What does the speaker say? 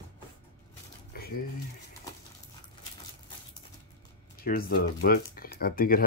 Okay. Here's the book. I think it